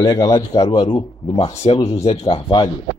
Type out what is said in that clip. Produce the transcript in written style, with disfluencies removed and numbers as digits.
Colega lá de Caruaru, do Marcelo José de Carvalho.